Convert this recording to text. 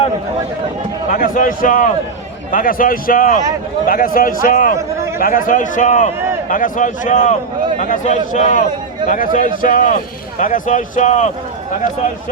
পাকা 600, পাকা 600, পাকা 600, পাকা 600, পাকা 600, পাকা 600, পাকা 600, পাকা 600, পাকা 600।